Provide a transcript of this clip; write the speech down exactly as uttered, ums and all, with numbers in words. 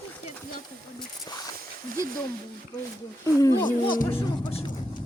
Я туда попаду. Где дом был? Пойдем. О, о, пошел, пошел.